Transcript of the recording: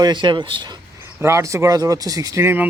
వేసే రాడ్స్ కూడా చూడొచ్చు, 16 mm.